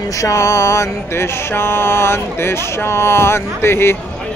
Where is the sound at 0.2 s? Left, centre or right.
Left.